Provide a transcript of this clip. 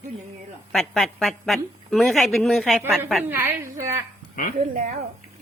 ปัดปัดปัดปัดมือใครเป็นมือใครปัดปัด ขึ้นไหนเสีย ขึ้นแล้ว